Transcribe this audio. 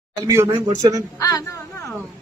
Tell me your name. What's your name? Ah, no.